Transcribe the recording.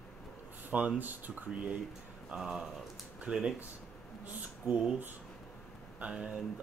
Funds to create clinics, schools, and